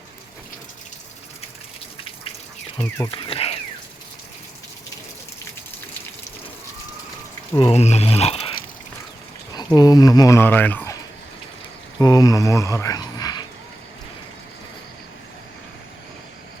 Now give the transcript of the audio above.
தாள் போட்டிருக்கேன். ஓம் நமோ நாராயண, ஓம் நமோ நாராயணா, ஓம் நமோ நாராயணா.